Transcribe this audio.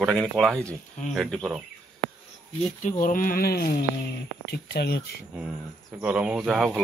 ଗୋଟା କେମିତି କଳା ହେଇଛି ହେଡ୍ ଡିପର। ଏତେ ଗରମ ମାନେ ଠିକ ଠାକ ଅଛି। ସେ ଗରମ ହଉ ଯାହା ଭଲ।